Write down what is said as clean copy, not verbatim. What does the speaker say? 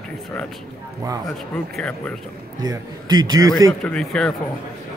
Threats. Wow. That's boot camp wisdom. Yeah. Do you think we have to be careful?